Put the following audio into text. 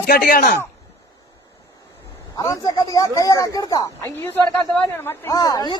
ಕಟ್ಟಿಗೆ ಅಣ್ಣ. ಆರಾಮ್ಸೆ ಕಟ್ಟಿಗೆ ಕೈಯಲ್ಲಿ ಹಾಕಿಡ್ಕ. ಹಂಗ ಈಸ್ ಹೊಡ್ಕಂತವ ನೀನು ಮತ್ತೆ. ಹಾ.